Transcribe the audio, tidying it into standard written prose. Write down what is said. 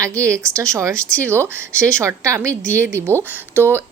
আগে extra sauce ছিল সেই সসটা আমি দিয়ে দিব। তো।